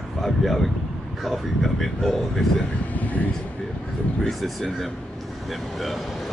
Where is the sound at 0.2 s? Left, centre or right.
Centre.